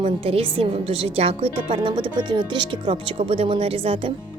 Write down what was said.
Коментарі, всім вам дуже дякую. Тепер нам буде потрібно трішки кропчику, будемо нарізати.